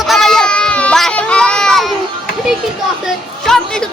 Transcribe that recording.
ঠিকই তো আছে সব কিছু।